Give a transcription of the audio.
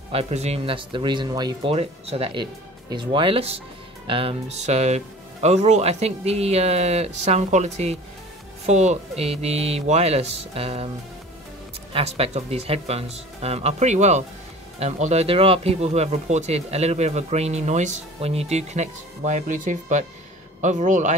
I presume that's the reason why you bought it, so that it is wireless. So overall, I think the sound quality for the wireless aspect of these headphones are pretty well. Although there are people who have reported a little bit of a grainy noise when you do connect via Bluetooth, but overall, I